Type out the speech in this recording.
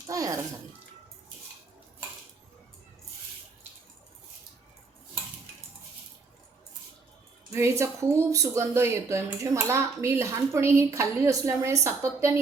तयार झाली. भेळीचा खूप सुगंध येतोय, म्हणजे मी लहानपणी ही खाल्ली असल्यामुळे सातत्याने.